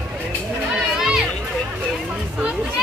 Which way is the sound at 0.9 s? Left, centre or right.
Centre.